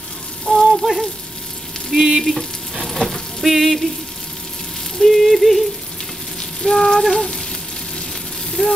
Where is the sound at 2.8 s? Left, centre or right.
Centre.